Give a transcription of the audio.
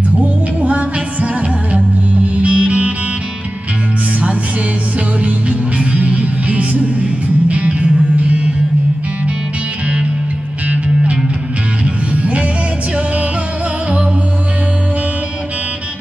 동화사기 산새소리 슬픈데 애정은.